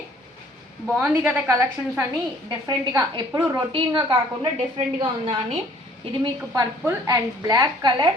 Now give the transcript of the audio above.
బాగుంది కదా కలెక్షన్స్ అన్ని డిఫరెంట్గా, ఎప్పుడు రొటీన్గా కాకుండా డిఫరెంట్గా ఉందా అని. ఇది మీకు purple and black colour.